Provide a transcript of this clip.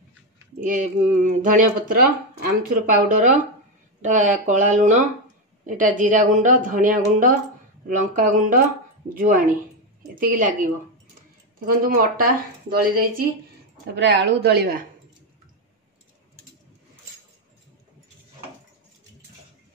ଇଏ ଧନିଆ ପତ୍ର, ଆମଚୁର ପାଉଡ଼ର, ଏଇଟା କଳା ଲୁଣ, ଏଇଟା ଜିରା ଗୁଣ୍ଡ, ଧନିଆ ଗୁଣ୍ଡ, ଲଙ୍କା ଗୁଣ୍ଡ, ଜୁଆଣି, ଏତିକି ଲାଗିବ। ଦେଖନ୍ତୁ, ମୁଁ ଅଟା ଦଳି ଦେଇଛି। ତାପରେ ଆଳୁ ଦଳିବା।